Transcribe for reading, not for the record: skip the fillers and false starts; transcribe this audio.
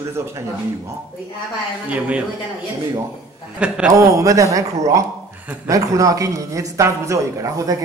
的照片也没有啊，也没有，也没有。然后我们在门口啊，门口呢给你单独照一个，然后再给。